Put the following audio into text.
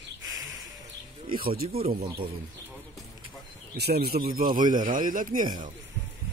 I chodzi górą, wam powiem. Myślałem, że to by była wojlera, a jednak nie.